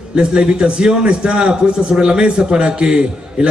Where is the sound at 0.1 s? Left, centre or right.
Right.